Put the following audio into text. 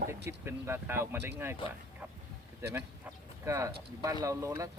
จะคิดเป็นราคาออกมาได้ง่ายกว่า ครับ เข้าใจไหม ครับ ก็อยู่บ้านเราโลละ